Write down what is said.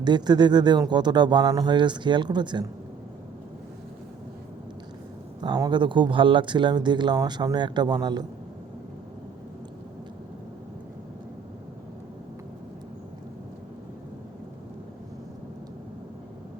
দেখতে দেখতে দেখুন কতটা বানানো হয়ে গেছে, খেয়াল করেছেন? আমাকে তো খুব ভালো লাগছিল, আমি দেখলাম আমার সামনে একটা বানালো।